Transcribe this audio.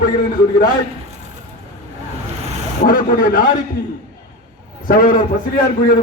போகிறது என்று சொல்கிறாய். வரக்கூடிய லாரிக்கு சகோதரர் பசிரியார் கூறியது.